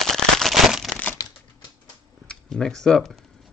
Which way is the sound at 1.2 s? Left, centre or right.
Left.